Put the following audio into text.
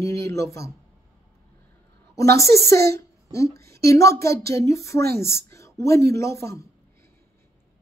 Genuinely love am. Una see say e no get genuine friends when e love am.